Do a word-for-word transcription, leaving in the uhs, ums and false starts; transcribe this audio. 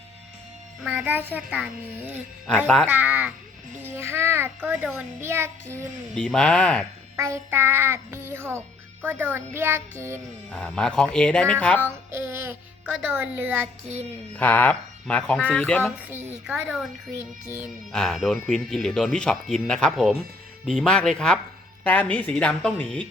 มาได้แค่ตานี้ อ่ะตา ไปตา บี ห้า ก็โดนเบี้ยกิน ดีมาก ไปตา บี หก ก็โดนเบี้ยกิน อ่ามาคลอง A ได้ไหมครับ มาคลอง A ก็โดนเรือกิน ครับ มาคลอง C ได้ไหม มาคลอง C ก็โดนควีนกิน อ่าโดนควีนกินหรือโดนบิชอปกินนะครับผม ดีมากเลยครับ แต้มนี้สีดำต้องหนี